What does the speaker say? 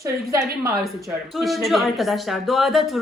Şöyle güzel bir mavi seçiyorum. Turuncu arkadaşlar. Doğada.